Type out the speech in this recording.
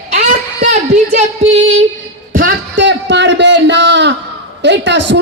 একটা বিজেপি থাকতে পারবে না, এটা।